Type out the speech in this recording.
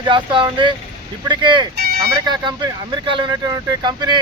చేస్తూ ఉంది. ఇప్పటికే అమెరికాలో ఉన్నటువంటి కంపెనీ.